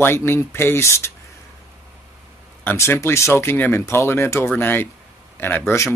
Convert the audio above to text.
Whitening paste. I'm simply soaking them in Polident overnight, and I brush them